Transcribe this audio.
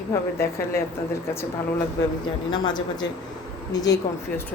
কীভাবে দেখালে আপনাদের কাছে ভালো লাগবে আমি জানি না, মাঝে মাঝে নিজেই কনফিউজড।